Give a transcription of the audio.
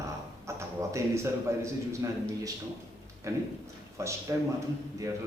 ఆ తర్వాత ఎన్నిసార్లు పైరసీ చూసినా అది మీ ఇష్టం, కానీ ఫస్ట్ టైం మాత్రం థియేటర్.